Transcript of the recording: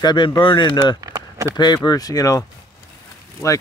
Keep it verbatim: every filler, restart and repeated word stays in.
I've been burning the, the papers, you know, like.